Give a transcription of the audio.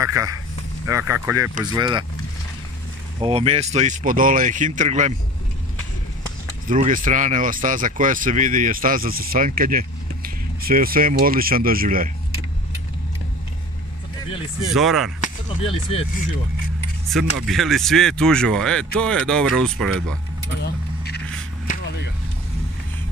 Evo kako lijepo izgleda ovo mjesto, ispod dole je Hinterglemm. S druge strane ova staza koja se vidi je staza za sankanje. Sve u svemu odličan doživljaj. Crno-bijeli svijet. Zoran. Crno-bijeli svijet uživo. Crno-bijeli svijet uživo. E, to je dobra usporedba. Da. Prva liga.